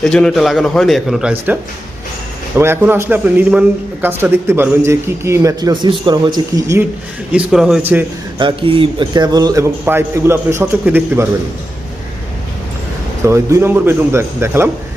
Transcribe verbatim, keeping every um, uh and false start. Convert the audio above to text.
এই জন্য এটা লাগানো হয়নি এখনও টাইলসটা। এবং এখন আসলে আপনি নির্মাণ কাজটা দেখতে পারবেন যে কি কি ম্যাটেরিয়ালস ইউজ করা হয়েছে, কি ইট ইউজ করা হয়েছে, কি কেবল এবং পাইপ, এগুলো আপনি সচক্ষে দেখতে পারবেন। তো এই দুই নম্বর বেডরুম দেখালাম।